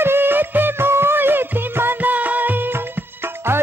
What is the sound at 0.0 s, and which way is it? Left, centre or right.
Music, right.